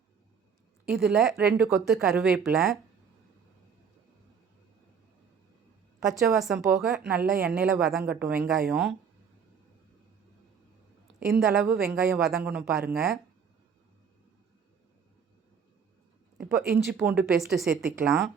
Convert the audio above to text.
இதில் 2 கொத்து கருவேப்பிலை. பச்சை வாசம் போக நல்லா எண்ணெயில் வதங்கட்டும் வெங்காயம். இந்த அளவு வெங்காயம் வதங்கணும் பாருங்கள். இப்போ இஞ்சி பூண்டு பேஸ்ட்டு சேர்த்திக்கலாம்.